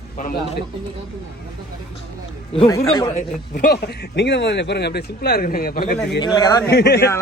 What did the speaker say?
இப்போ நம்ம வந்துட்டு ப்ரோ, நீங்கள் தான் முதல்ல பாருங்க, அப்படியே சிம்பிளாக இருக்குங்க பார்க்கறதுக்கு. எங்களுக்கு ஏதாவது மீன் கொடுத்தீங்கன்னா.